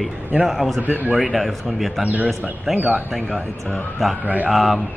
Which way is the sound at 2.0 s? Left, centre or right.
Right.